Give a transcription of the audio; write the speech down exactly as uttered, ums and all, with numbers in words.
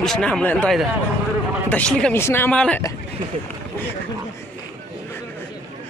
Isnam le entai dah. Entai sli kam isnam le.